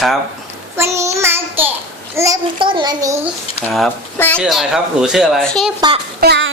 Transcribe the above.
ครับ วันนี้มาแกะเริ่มต้นอันนี้ ครับ ชื่ออะไรครับหนูชื่ออะไร ชื่อปะปลา